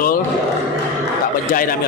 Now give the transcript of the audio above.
Tak berjaya diambil.